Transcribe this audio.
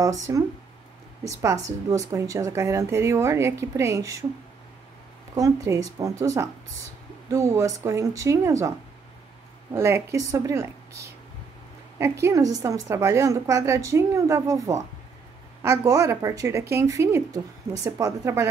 Próximo, espaço de duas correntinhas da carreira anterior, e aqui preencho com 3 pontos altos. Duas correntinhas, ó, leque sobre leque. Aqui nós estamos trabalhando o quadradinho da vovó. Agora, a partir daqui é infinito. Você pode trabalhar.